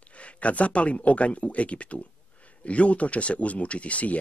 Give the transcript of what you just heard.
Kad zapalim oganj u Egiptu, ljuto će se uzmučiti Sije.